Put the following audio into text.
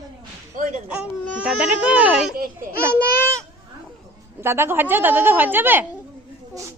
দাদাটা কই? দাদা ঘর যাও, দাদা তো ঘর যাবে।